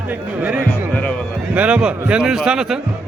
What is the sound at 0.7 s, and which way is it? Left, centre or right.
Speech, left.